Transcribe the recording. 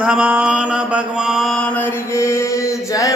वर्धमान भगवान की जय।